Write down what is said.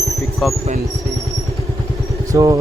Peacock fancy. So.